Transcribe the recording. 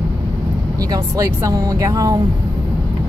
You gonna sleep some when we get home?